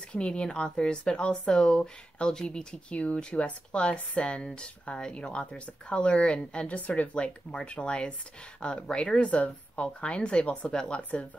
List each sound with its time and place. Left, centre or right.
0.1 s speech: left